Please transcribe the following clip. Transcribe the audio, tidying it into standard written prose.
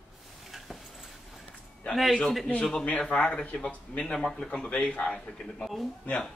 Ja, Nee, ik vind het niet. je zult wat meer ervaren dat je wat minder makkelijk kan bewegen eigenlijk in het materiaal. Ja.